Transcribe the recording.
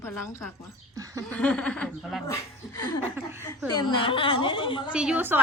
พลังคักวะ พลัง เต็มนะ สิอยู่ซอย